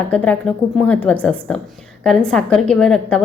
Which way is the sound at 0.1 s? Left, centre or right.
Centre.